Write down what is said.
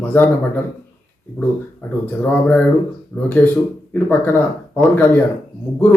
బజార్న పడ్డారు. ఇప్పుడు అటు చంద్రబాబు నాయుడు, లోకేష్, ఇటు పక్కన పవన్ కళ్యాణ్ ముగ్గురు.